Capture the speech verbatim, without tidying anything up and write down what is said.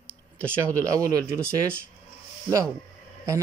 التشهد الأول والجلوس إيش؟ له.